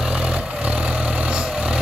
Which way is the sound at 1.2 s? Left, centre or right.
Centre.